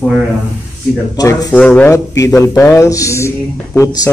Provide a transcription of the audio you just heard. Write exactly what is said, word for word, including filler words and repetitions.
For uh, pedal pulse. Check for what? Pedal pulse. Okay. Put some.